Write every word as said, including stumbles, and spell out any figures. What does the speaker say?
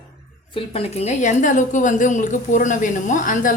Fill பண்ணிக்கோங்க. எந்த அளவுக்கு வந்து உங்களுக்கு பூரணம் வேணுமோ அந்த.